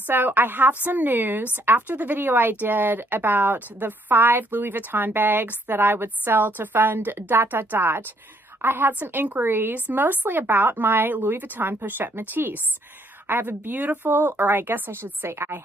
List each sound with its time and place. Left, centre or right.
0.0 s a woman's voice: right
1.8 s speech: right
2.1 s a woman's voice: right
8.5 s speech: right
15.2 s a woman's voice: right